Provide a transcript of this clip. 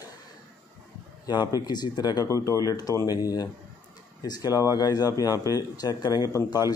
यहाँ पे किसी तरह का कोई टॉयलेट तो नहीं है। इसके अलावा गाइज आप यहाँ पे चेक करेंगे 45।